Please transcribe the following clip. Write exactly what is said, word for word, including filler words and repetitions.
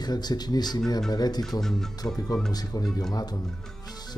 Είχα ξεκινήσει μια μελέτη των τροπικών μουσικών ιδιωμάτων.